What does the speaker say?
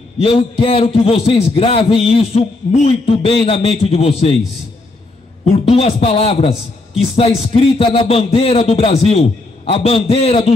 E eu quero que vocês gravem isso muito bem na mente de vocês. Por duas palavras que está escrita na bandeira do Brasil, a bandeira do